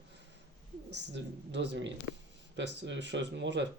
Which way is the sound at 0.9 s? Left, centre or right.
Right.